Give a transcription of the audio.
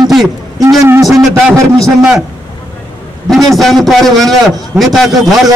निम्ति Indian mission र डाफर मिसनमा विदेश जानु पर्यो भनेर नेताको घर।